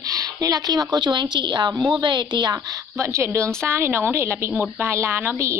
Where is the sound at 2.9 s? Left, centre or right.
Right.